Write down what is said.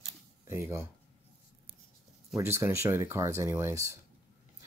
There you go. We're just going to show you the cards anyways.